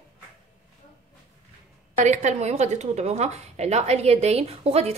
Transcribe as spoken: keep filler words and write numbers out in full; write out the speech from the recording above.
الطريقة المهم غادي توضعوها على اليدين وغادي.